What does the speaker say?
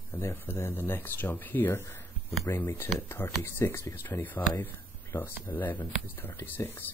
And therefore then the next jump here would bring me to 36, because 25 plus 11 is 36.